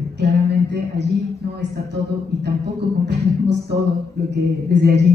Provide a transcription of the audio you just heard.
Claramente allí no está todo y tampoco comprendemos todo lo que desde allí.